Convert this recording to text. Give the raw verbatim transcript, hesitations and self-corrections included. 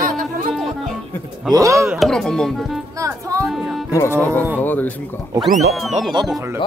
나 밥 먹고 갈게. 뭐? 누구랑 밥 먹는데? 나 서언이랑. 누구랑 서언 가가 되겠습니까? 어, 그럼 나, 나도 나도 갈래.